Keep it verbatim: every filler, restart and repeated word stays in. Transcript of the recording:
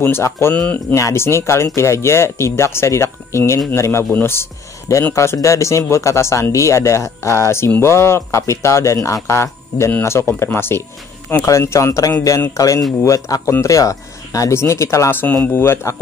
Bonus akun. Nah, di sini kalian pilih aja tidak, saya tidak ingin menerima bonus. Dan kalau sudah di sini buat kata sandi ada uh, simbol, kapital, dan angka, dan langsung konfirmasi. Kalian contreng dan kalian buat akun real. Nah, di sini kita langsung membuat akun.